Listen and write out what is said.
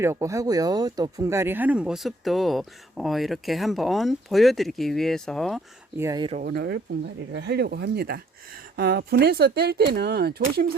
려고 하고요. 또 분갈이 하는 모습도 이렇게 한번 보여드리기 위해서 이 아이를 오늘 분갈이를 하려고 합니다. 분해서 뗄 때는 조심스럽게.